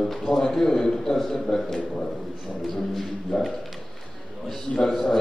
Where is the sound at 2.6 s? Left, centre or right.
Centre.